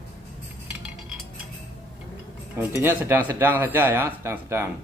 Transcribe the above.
Kuncinya sedang-sedang saja ya, sedang-sedang.